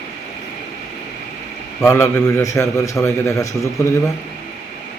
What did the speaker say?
ভালো লাগলে video share করে সবাইকে দেখার সুযোগ করে দেবা।